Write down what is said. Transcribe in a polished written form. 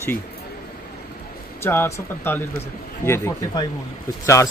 जी। 445 रुपये से। ये देखिए 445 ओनली। तो चार।